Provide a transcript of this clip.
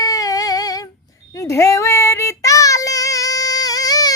ঢেউয়ের তালে।